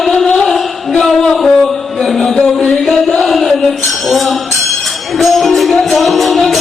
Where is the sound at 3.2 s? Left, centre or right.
Centre.